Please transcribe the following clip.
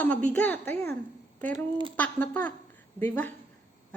Mabigat, ayan. Pero pak na pak, di ba?